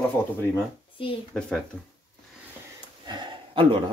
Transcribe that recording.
La foto prima? Sì. Perfetto. Allora,